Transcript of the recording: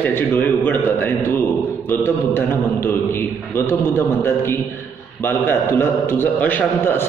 त्याचे डोळे उघडतात आणि तो गौतम बुद्धांना म्हणतो की, गौतम बुद्ध म्हणतात की बालका, तुला तुझं अशांत असं.